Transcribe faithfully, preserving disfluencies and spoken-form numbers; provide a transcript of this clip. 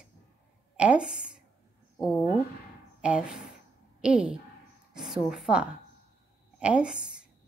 S O F A, sofa. S.